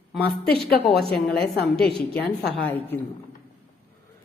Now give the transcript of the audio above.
മസ്തിഷ്ക കോശങ്ങളെ സംരക്ഷിക്കാൻ സഹായിക്കുന്നു.